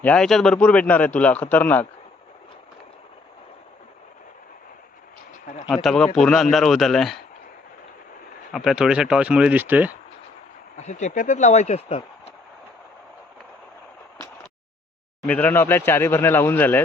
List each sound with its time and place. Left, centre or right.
0.0 s a man's voice: centre
5.7 s a man's voice: centre
8.5 s a man's voice: centre
10.8 s speech: left
15.3 s speech: centre